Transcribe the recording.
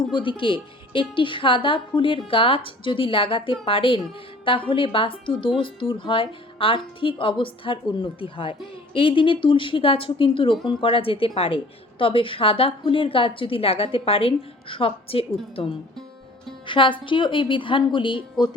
পূর্ব দিকে একটি সাদা ফুলের গাছ যদি লাগাতে পারেন, তাহলে বাস্তু দোষ দূর হয়, আর্থিক অবস্থার উন্নতি হয়। এই দিনে তুলসী গাছও কিন্তু রোপণ করা যেতে পারে, তবে সাদা ফুলের গাছ যদি লাগাতে পারেন সবচেয়ে উত্তম। শাস্ত্রীয় এই বিধানগুলি অতি